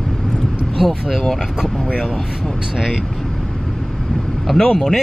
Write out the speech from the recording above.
Hopefully I won't have cut my wheel off, fuck's sake. I've no money.